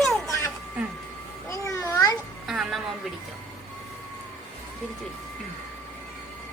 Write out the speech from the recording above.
ആ, എന്നാ മോൻ പിടിച്ചോ, തിരിച്ചു പിടി.